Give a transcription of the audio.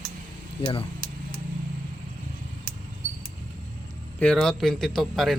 Yan o. Pero 22 pa rin.